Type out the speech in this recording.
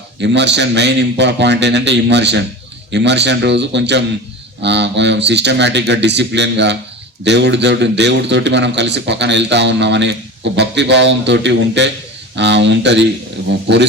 Immersion main point ఏంటంటే immersion రోజు కొంచెం సిస్టమేటిక్గా, డిసిప్లిన్గా దేవుడితోటి మనం కలిసి పక్కన వెళ్తా ఉన్నామని ఒక భక్తి భావంతో ఉంటే ఉంటుంది. పోలీస్.